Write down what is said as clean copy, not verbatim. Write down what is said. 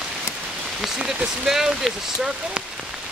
You see that this mound is a circle.